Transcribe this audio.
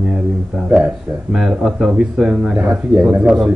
Nyerjünk, tehát. Persze. Mert attól visszajönnek. De hát figyelj meg az, hogy